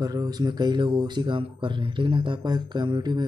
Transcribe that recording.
कर रहे हो, उसमें कई लोग उसी काम को कर रहे हैं, ठीक है ना। तो आपका एक कम्युनिटी में।